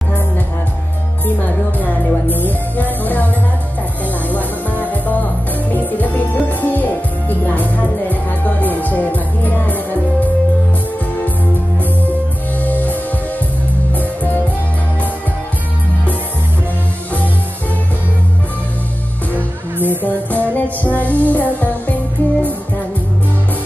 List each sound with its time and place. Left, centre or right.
1.8 s music: left
4.3 s music: left
12.6 s music: left
13.9 s music: left
19.3 s music: right
20.1 s music: left